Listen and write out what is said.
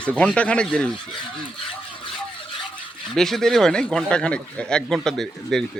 ঘন্টাখানেক দেরি হয়েছে, বেশি দেরি হয় নাই, ঘন্টাখানেক, 1 ঘন্টা দেরিতে।